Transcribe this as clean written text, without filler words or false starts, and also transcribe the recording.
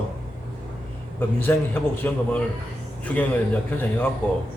그 민생회복지원금을 추경을 이제 편성해 갖고.